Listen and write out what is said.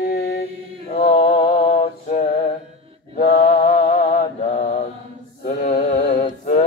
Oče, da nam srce.